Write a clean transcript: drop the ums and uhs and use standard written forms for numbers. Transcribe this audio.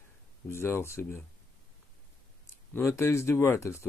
Взял себе. Ну это издевательство.